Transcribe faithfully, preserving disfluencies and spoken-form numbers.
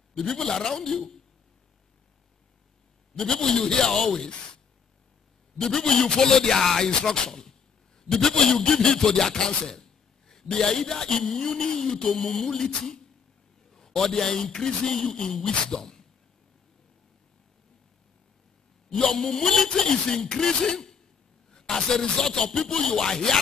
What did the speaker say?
The people around you. The people you hear always. The people you follow their instruction. The people you give heed to their counsel. They are either immuning you to mumulity or they are increasing you in wisdom. Your mumulity is increasing as a result of people you are hearing.